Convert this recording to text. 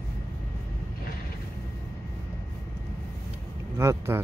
Вот так.